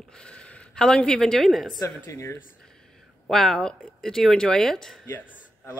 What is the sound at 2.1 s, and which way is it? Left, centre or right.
Speech, left.